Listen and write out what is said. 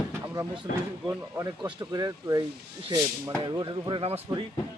আমরা মুসলিমগণ অনেক কষ্ট করে এই মানে রোডের উপরে নামাজ পড়ি।